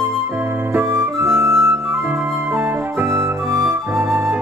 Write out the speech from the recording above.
(no speech)